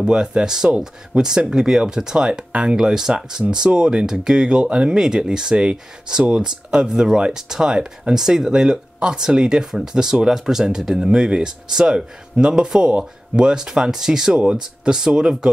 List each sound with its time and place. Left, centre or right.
0.0 s speech: centre
11.1 s speech: centre